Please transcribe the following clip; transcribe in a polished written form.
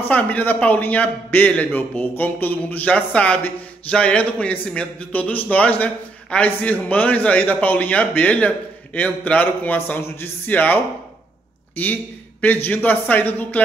Família da Paulinha Abelha, meu povo. Como todo mundo já sabe, já é do conhecimento de todos nós, né? As irmãs aí da Paulinha Abelha entraram com ação judicial e pedindo a saída do